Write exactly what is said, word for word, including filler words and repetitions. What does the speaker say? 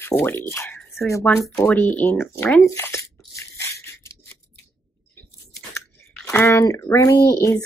forty. So we have one forty in rent. And Remy is